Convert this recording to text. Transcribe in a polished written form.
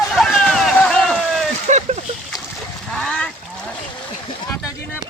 માતાજીને.